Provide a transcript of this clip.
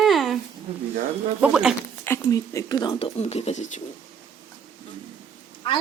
হ্যাঁ। বিরাট ব্যাপার। বাবু, এক মিনিট একটু দাও তো, মুখের কাছে চুল।